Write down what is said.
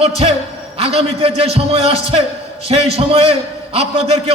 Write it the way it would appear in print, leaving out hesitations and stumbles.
করছে। আগামীতে যে সময় আসছে সেই সময়ে আপনাদেরকে।